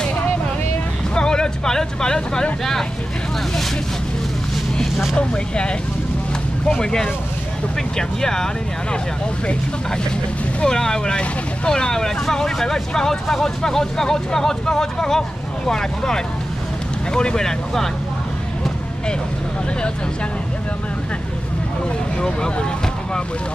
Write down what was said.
100块了，100了，100了，100了。若碰袂起来，碰袂起来就变咸鱼啊！按呢尔，哪有啥？个人爱无来，个人爱无来，100块，100块，100块，100块，100块，100块，100块，100块，100块，我来，捧过来，来，我你袂来，捧过来。哎，这个有整箱的，要不要卖卖？我不要卖，我卖。